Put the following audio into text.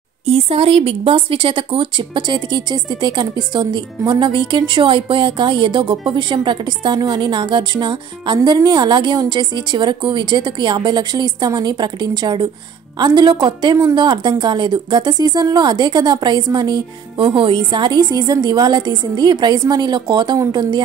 ఈసారి big boss విజేతకు చిప్ప చేతికి ఇచ్చే స్థితే కనిపిస్తోంది. మొన్న వీకెండ్ షో అయిపోయాక ఏదో గొప్ప విషయం ప్రకటిస్తాను అని నాగార్జున అందరినీ అలాగే ఉంచేసి చివరకు విజేతకు 50 లక్షలు ఇస్తామని ప్రకటించాడు. అందులో కొత్తేముందో అర్థం కాలేదు. గత సీజన్లో అదే కదా ప్రైజ్ మనీ. ఓహో, ఈసారి సీజన్ దివాలా తీసింది, ప్రైజ్ మనీలో కోత ఉంటుంది.